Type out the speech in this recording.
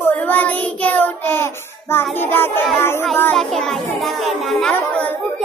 পূর্ব দিকে উঠে, বাকি ডাকে বায়ু ডাকে, বায়ু ডাকে, নানা ফুল।